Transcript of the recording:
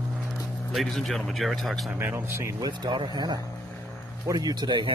Ladies and gentlemen, Jared Tockstein, man on the scene with daughter Hannah. What are you today, Hannah?